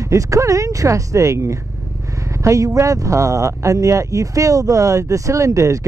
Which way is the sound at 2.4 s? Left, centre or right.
Right.